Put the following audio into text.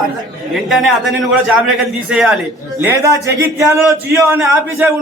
వెంటనే అతనిని కూడా జాబ్లోకి తీసేయాలి. లేదా జగిత్యాలలో జియో అనే ఆఫీసే.